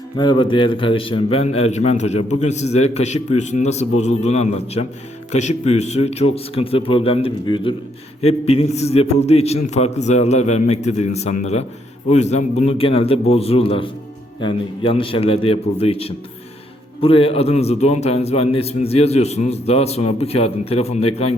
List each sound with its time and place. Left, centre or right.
0.2 s a man's voice: centre